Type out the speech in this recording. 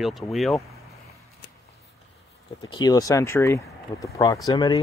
Wheel to wheel. Got the keyless entry with the proximity.